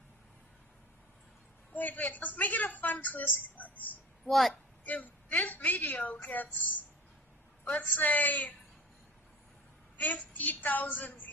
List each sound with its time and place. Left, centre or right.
1.7 s a woman's voice: left
4.3 s a woman's voice: centre
4.8 s a woman's voice: left
7.6 s a woman's voice: left
9.9 s a woman's voice: left